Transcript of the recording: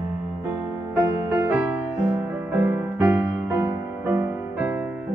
(no speech)